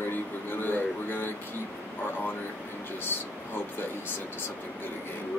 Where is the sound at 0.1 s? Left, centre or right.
Left.